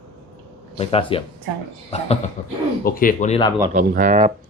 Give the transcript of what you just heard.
ไม่กล้าเสี่ยง ใช่ใช่ โอเค วันนี้ลาไปก่อนขอบคุณครับ